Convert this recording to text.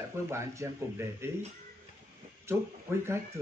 Quý bà anh chị em cùng để ý. Chúc quý khách.